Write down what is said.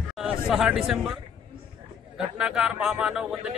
6 डिसेंबर घटनाकार महामानव वंदनीय.